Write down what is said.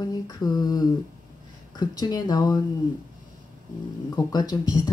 그 극 중에 나온 것과 좀 비슷한.